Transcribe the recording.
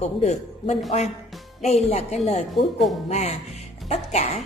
Cũng được minh oan. Đây là cái lời cuối cùng mà tất cả.